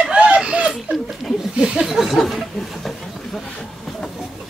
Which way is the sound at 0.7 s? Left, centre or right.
Centre.